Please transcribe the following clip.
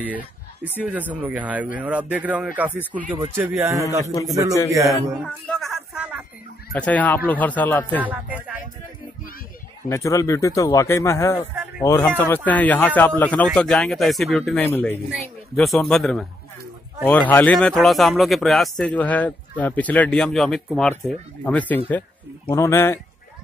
इसी वजह से हम लोग यहाँ आए हुए हैं। और आप देख रहे होंगे काफी स्कूल के बच्चे भी आए हैं, काफी दूसरे स्कूल के बच्चे भी आए लोग भी आए हुए हैं। हम लोग हर साल आते हैं। अच्छा, यहाँ आप लोग हर साल आते हैं। नेचुरल ब्यूटी तो वाकई में है और हम समझते हैं यहाँ से आप लखनऊ तक जाएंगे तो ऐसी ब्यूटी नहीं मिलेगी जो सोनभद्र में है। और हाल ही में थोड़ा सा हम लोग के प्रयास से जो है पिछले डीएम जो अमित कुमार थे, अमित सिंह थे, उन्होंने।